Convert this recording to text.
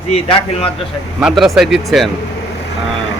জি, দাখিল মাদ্রাসায়। মাদ্রাসায় দিচ্ছেন।